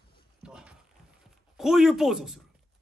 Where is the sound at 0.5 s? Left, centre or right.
Centre.